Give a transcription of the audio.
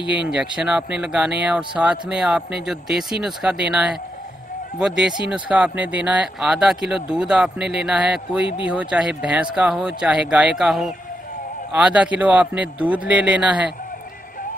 ये इंजेक्शन आपने लगाने हैं और साथ में आपने जो देसी नुस्खा देना है वो देसी नुस्खा आपने देना है। आधा किलो दूध आपने लेना है, कोई भी हो, चाहे भैंस का हो चाहे गाय का हो, आधा किलो आपने दूध ले लेना है।